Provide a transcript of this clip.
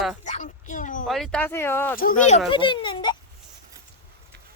쌍쭈. 빨리 따세요. 장난하지 저기 옆에도 말고. 있는데?